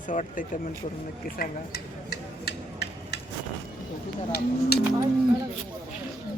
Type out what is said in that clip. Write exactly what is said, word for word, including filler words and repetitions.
कसं वाटतंय कमेंट करून नक्की सांगा. बघू जरा आपण.